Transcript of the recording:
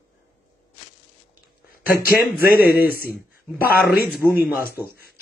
Թքեմ ձեր երեսին, բառից բուն իմաստով։